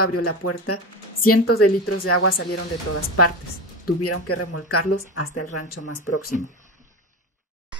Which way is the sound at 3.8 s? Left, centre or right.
Left.